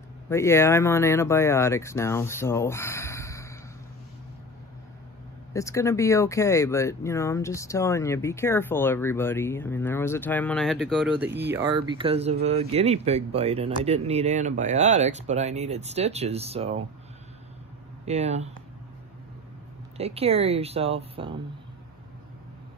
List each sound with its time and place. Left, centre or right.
0.3 s speech: centre
5.5 s speech: centre
18.0 s speech: centre
20.0 s speech: centre